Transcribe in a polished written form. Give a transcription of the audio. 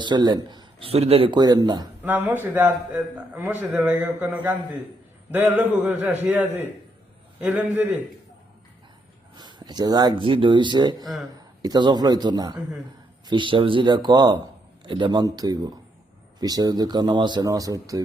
চললেন, চুরিদারি কইরেন না। না, মসজিদে লাগে কোনো কান্তি দয়াল লোক সিরাজি এলেম জিরি। আচ্ছা যাক, জি হইছে এটা জফল হইতো না। ফিসাব যেটা ক এটা মানতে হইব। ফিসাব যদি নামাজ নামাজ পড়তে হইব।